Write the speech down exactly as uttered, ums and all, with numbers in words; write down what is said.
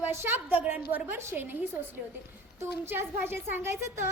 शाप दगडांबरोबर शेणही सोसले होते. तुमच्याच भाषेत सांगायचं तर.